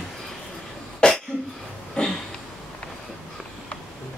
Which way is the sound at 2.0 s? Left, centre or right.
Centre.